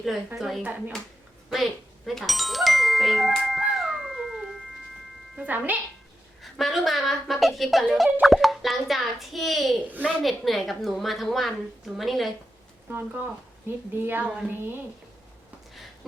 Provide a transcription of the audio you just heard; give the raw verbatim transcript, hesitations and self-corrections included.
เลยตัวเอง ตัดอันนี้ออก ไม่ไม่ตัดตัวเอง ลูกสาวมานี่ มาลูกมามามาปิดคลิปก่อนเร็วหลังจากที่แม่เหน็ดเหนื่อยกับหนูมาทั้งวันหนูมานี่เลย นอนก็นิดเดียวอันนี้